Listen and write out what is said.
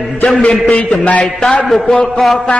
អញ្ចឹងមានពីរចំណែក តើបុគ្គលកសា